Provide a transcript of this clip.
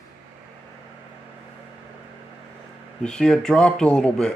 You see it dropped a little bit.